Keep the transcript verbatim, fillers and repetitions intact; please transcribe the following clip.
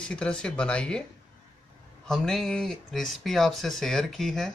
इसी तरह से बनाइए। हमने ये रेसिपी आपसे शेयर की है।